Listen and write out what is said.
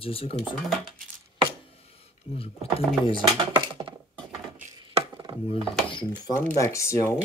Dire ça comme ça. Moi, j'ai pas le temps de niaiser. Moi, je suis une femme d'action.